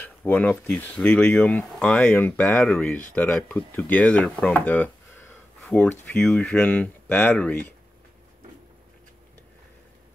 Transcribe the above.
One of these lithium ion batteries that I put together from the Ford Fusion battery.